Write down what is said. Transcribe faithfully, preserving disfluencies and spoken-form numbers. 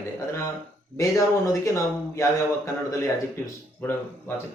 ಅದನ್ನ ಬೇಜಾರು ಅನ್ನೋದಕ್ಕೆ ನಾವು ಯಾವ್ಯಾವ ಕನ್ನಡದಲ್ಲಿ ಅಡ್ಜೆಕ್ಟಿವ್ಸ್, ಗುಣವಾಚಕ.